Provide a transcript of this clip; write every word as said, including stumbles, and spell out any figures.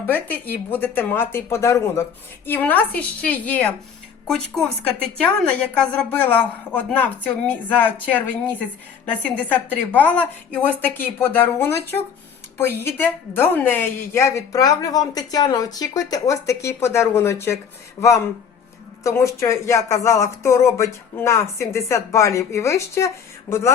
Робити і будете мати подарунок. І в нас іще є Кучковська Тетяна, яка зробила одна в цьому за червень місяць на сімдесят три бала. І ось такий подаруночок поїде до неї. Я відправлю вам, Тетяна, очікуйте ось такий подаруночок вам. Тому що я казала, хто робить на сімдесят балів і вище, будь ласка.